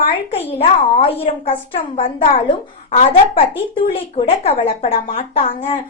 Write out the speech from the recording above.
வாழ்க்கையில 1000 கஷ்டம் வந்தாலும் அத பத்தி துளி கூட கவலைப்பட மாட்டாங்க.